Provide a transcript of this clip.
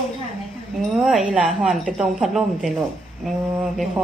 เอออีหลาห่อนไปตรงพัดลมติลูกเออไปพอ